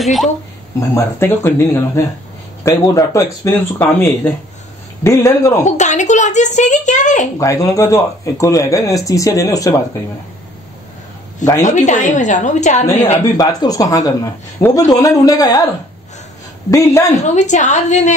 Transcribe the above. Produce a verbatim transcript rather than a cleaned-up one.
तो मैं मरते का कंटिन्यू करना है कहीं वो डॉक्टर एक्सपीरियंस उसको काम ही है। डील डन करो। वो गायनेकोलॉजिस्ट है कि क्या है? गायनेको का जो को जो है एनेस्थीसिया देने उससे बात करी मैंने। गायनी अभी टाइम है जानो, अभी चार नहीं अभी बात कर, उसको हाँ करना है। वो भी डोनर ढूंढेगा यार। Deal done. अभी चार दिन है।